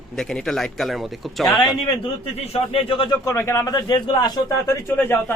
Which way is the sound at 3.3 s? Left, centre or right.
Left.